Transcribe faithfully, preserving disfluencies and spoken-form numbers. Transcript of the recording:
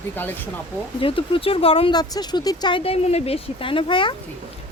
Collection আপু। যেহেতু প্রচুর গরম যাচ্ছে, সুতির চাহিদাই মনে বেশি, তাই না ভাইয়া? জি।